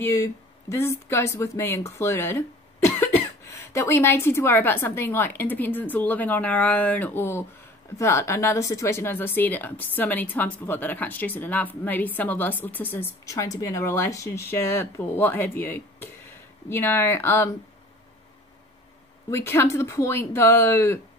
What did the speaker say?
You, this goes with me included, that we may tend to worry about something like independence or living on our own, or about another situation, as I said so many times before that I can't stress it enough. Maybe some of us autistics trying to be in a relationship or what have you. You know, we come to the point though